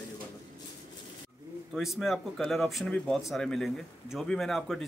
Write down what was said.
ये वाला। तो इसमें आपको कलर ऑप्शन भी बहुत सारे मिलेंगे। जो भी मैंने आपको।